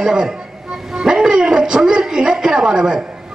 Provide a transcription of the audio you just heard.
நல்லவர், நன்றி என்ற சொல்லிற்கு இலக்கணமானவர்.